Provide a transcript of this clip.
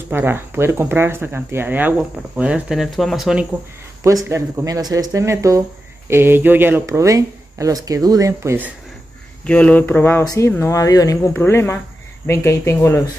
Para poder comprar esta cantidad de agua, para poder tener su amazónico, pues les recomiendo hacer este método. Yo ya lo probé. A los que duden, pues yo lo he probado así, no ha habido ningún problema. Ven que ahí tengo los